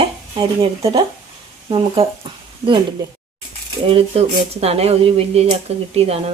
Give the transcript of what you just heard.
അരിഞ്ഞെടുത്തിട്ട് നമുക്ക് ഇത് കണ്ടില്ലേ, എടുത്ത് വെച്ചതാണ്. ഒരു വലിയ ചക്ക കിട്ടിയതാണ്.